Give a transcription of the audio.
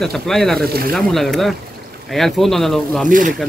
Esta playa la recomendamos, la verdad. Allá al fondo andan los amigos del canal.